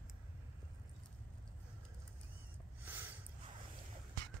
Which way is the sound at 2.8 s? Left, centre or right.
Centre.